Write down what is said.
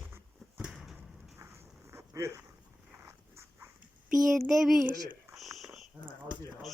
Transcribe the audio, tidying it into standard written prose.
Bir. 1'de 1. Hemen acele.